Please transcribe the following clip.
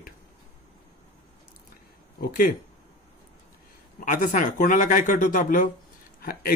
Okay, आता सांगा कोणाला काय कट होतं आपलं? हा.